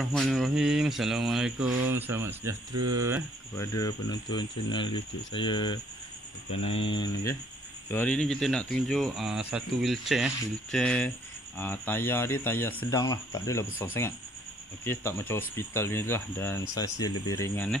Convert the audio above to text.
Bismillahirrahmanirrahim. Assalamualaikum. Selamat sejahtera kepada penonton channel YouTube saya, Zulkarnain. Okay. So hari ni kita nak tunjuk satu wheelchair. Wheelchair, tayar dia tayar sedang lah, tak adalah besar sangat. Okey, tak macam hospital punya lah, dan saiz dia lebih ringan.